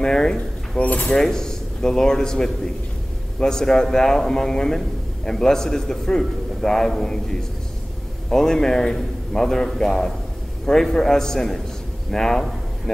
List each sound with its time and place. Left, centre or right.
0.0 s a sound: centre
0.7 s speech: left
1.1 s a man's voice: centre